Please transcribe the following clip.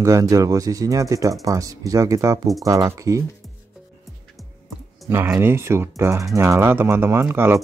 Ganjel, posisinya tidak pas. Bisa kita buka lagi. Nah, ini sudah nyala teman-teman. Kalau